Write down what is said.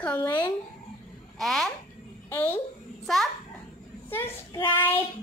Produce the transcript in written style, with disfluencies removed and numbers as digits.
Comment and subscribe.